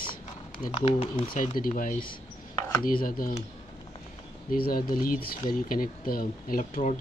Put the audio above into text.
That go inside the device. These are the leads where you connect the electrodes.